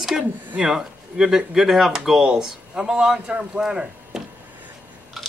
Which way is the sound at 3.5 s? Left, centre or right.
Centre.